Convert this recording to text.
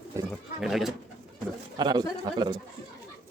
Madam આવી ગયા છે.